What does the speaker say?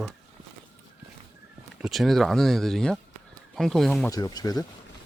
너 쟤네들 아는 애들이냐? 황통이 황마 저 옆집 애들?